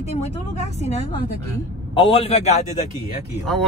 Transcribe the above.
Tem muito lugar assim, né, Eduardo, aqui? Olha o Olive Garden daqui, aqui, ó. Olha o